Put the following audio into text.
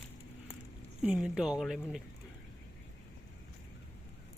นี่มันดอกอะไรมันเนี่ย